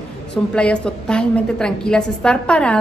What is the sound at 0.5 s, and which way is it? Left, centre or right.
A woman's voice, centre.